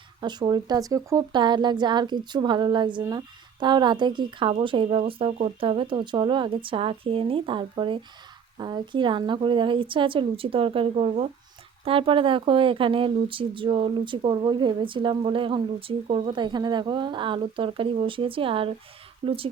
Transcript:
আর শরীরটা আজকে খুব টায়ার্ড লাগছে, আর কিচ্ছু ভালো লাগছে না। তাও রাতে কি খাবো সেই ব্যবস্থাও করতে হবে। তো চলো আগে চা খেয়ে নিই, তারপরে কি রান্না করে দেখা ইচ্ছা আছে লুচি তরকারি করব। তারপরে দেখো এখানে লুচি করবোই ভেবেছিলাম বলে এখন লুচি করবো। তো এখানে দেখো আলুর তরকারি বসিয়েছি আর লুচি।